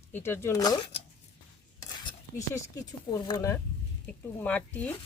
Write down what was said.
এটার জন্য বিশেষ কিছু করব না, একটু মাটি।